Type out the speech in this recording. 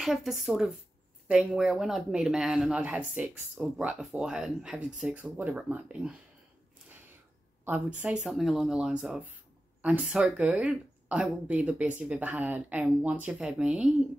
Have this sort of thing where when I'd meet a man and I'd have sex, or right beforehand having sex or whatever it might be, I would say something along the lines of, I'm so good, I will be the best you've ever had, and once you've had me,